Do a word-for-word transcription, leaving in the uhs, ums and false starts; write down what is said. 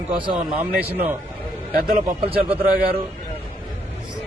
కోసం నామినేషన్ పెద్దలు పప్పల చలపతిరావు గారు.